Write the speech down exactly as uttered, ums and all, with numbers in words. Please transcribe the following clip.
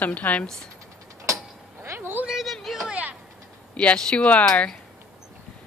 Sometimes. I'm older than Julia. Yes, you are.